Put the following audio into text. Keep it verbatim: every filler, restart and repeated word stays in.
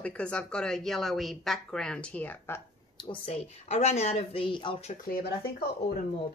Because I've got a yellowy background here, but we'll see. I ran out of the ultra clear, but I think I'll order more.